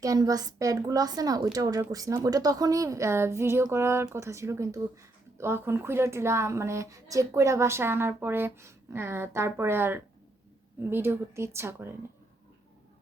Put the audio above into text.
Canvas প্যাডগুলো আছে না, ওইটা অর্ডার করছিলাম। ওইটা তখনই ভিডিও করার কথা ছিল, কিন্তু তখন খুইলা টুইলা মানে চেক কইরা বাসায় আনার পরে তারপরে আর ভিডিও করতে ইচ্ছা করেনি।